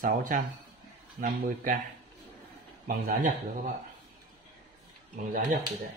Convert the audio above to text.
650k bằng giá nhập rồi các bạn, bằng giá nhập rồi đấy.